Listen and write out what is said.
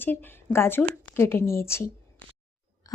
গাজর কেটে নিয়েছি।